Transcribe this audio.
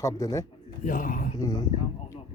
Habt ihr, ne? Ja.